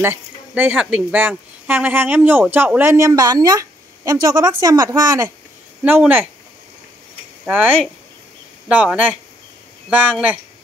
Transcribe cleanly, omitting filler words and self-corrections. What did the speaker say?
Này, đây hạc đỉnh vàng. Hàng này hàng em nhổ chậu lên em bán nhá. Em cho các bác xem mặt hoa này. Nâu này. Đấy. Đỏ này. Vàng này.